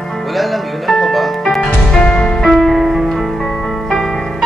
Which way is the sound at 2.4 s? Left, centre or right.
Centre.